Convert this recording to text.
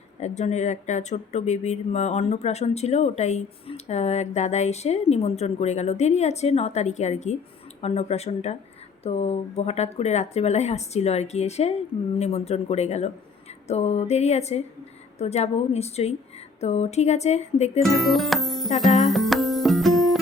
একজনের একটা ছোট্ট বেবির অন্নপ্রাশন ছিল, ওটাই এক দাদা এসে নিমন্ত্রণ করে গেল। দেরি আছে, 9 তারিখে আর কি অন্নপ্রাশনটা। তো হঠাৎ করে রাত্রিবেলায় আসছিল আর কি, এসে নিমন্ত্রণ করে গেল। তো দেরি আছে, তো যাব নিশ্চয়ই। তো ঠিক আছে, দেখতে থাকো, টাটা।